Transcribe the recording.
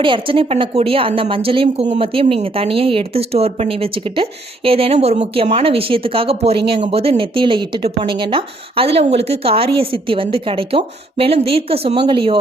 அப்படி அர்ச்சனை பண்ணக்கூடிய அந்த மஞ்சளையும் குங்குமத்தையும் நீங்கள் தனியாக எடுத்து ஸ்டோர் பண்ணி வச்சுக்கிட்டு ஏதேனும் ஒரு முக்கியமான விஷயத்துக்காக போகிறீங்கங்கும்போது நெத்தியில் இட்டுட்டு போனீங்கன்னா அதில் உங்களுக்கு காரிய சித்தி வந்து கிடைக்கும். மேலும் தீர்க்க சுமங்கலி.